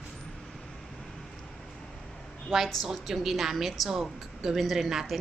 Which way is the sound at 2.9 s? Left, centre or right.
Centre.